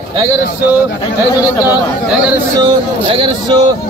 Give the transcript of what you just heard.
1100, 1100 টাকা, 1100, 1100।